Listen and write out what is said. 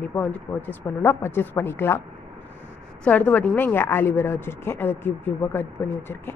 கண்டிப்பாக வந்து பர்ச்சேஸ் பண்ணணுன்னா பர்ச்சேஸ் பண்ணிக்கலாம். ஸோ அடுத்து பார்த்திங்கன்னா இங்கே ஆலிவேரா வச்சுருக்கேன். அதை க்யூப் க்யூபாக கட் பண்ணி வச்சுருக்கேன்.